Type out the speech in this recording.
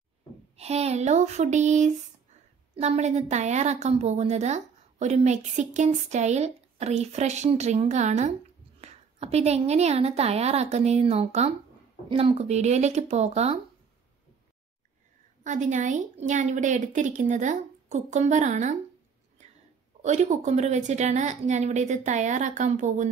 Hello foodies, നമ്മളിന്ന് തയ്യാറാക്കാൻ പോകുന്നത് ഒരു Mexican style refreshing ഡ്രിങ്കാണ്. അപ്പോൾ ഇതെങ്ങനെയാണ് തയ്യാറാക്കുന്നതെന്ന് നോക്കാം. നമുക്ക് വീഡിയോയിലേക്ക് പോകാം. അതിനായി ഞാനിവിടെ എടുത്തിരിക്കുന്നത് കുക്കുംബറാണ്. ഒരു കുക്കുംബർ വെച്ചിട്ടാണ് ഞാനിവിടെ ഇത് തയ്യാറാക്കാൻ പോകുന്നത്.